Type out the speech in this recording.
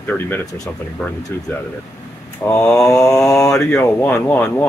30 minutes or something and burn the tubes out of it. Audio 1 1 1.